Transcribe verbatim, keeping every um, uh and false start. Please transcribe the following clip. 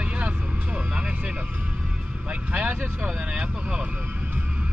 ইয়ে আছে বুঝছো, গানের সেট আছে ভাই, খায়া শেষ করা যায় না, এত খাবার দেয়।